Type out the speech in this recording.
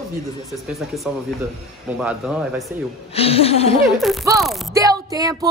Vidas, né? Vocês pensam que salva-vida bombadão, aí vai ser eu. Bom, deu tempo.